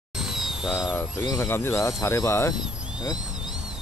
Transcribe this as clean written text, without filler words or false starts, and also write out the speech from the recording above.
자, 동영상 갑니다. 잘해발. 예?